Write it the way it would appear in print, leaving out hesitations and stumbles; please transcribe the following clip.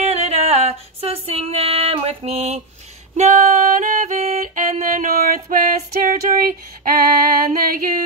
Canada, so sing them with me. Nunavut and the Northwest Territory and the